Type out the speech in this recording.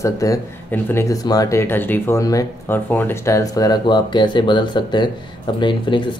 सकते हैं Infinix Smart 8 HD phone में, और फ़ॉन्ट स्टाइल्स वगैरह को आप कैसे बदल सकते हैं अपने इन्फिनिक्स।